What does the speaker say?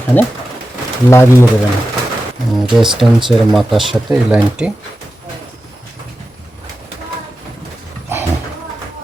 এখানে লাগিয়ে দেবেন রেজিস্ট্যান্সের মাথার সাথে এই লাইনটি।